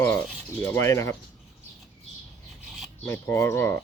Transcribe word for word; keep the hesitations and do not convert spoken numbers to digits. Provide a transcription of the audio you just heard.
ก็เหลือไว้นะครับ ไม่พอก็